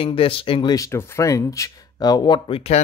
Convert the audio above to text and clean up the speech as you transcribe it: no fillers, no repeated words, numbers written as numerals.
This English to French, what we can